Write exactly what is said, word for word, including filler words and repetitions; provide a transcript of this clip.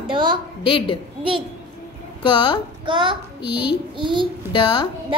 The. Did. Did. क. क. E. E. ड. ड.